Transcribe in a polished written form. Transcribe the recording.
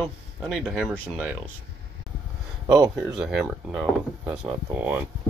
I need to hammer some nails. Oh, here's a hammer. No, that's not the one.